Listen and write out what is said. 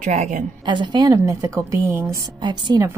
Dragon. As a fan of mythical beings, I've seen a